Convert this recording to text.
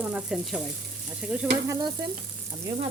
কেমন আছেন সবাই? আশা করি সবাই ভালো আছেন, আমিও ভালো।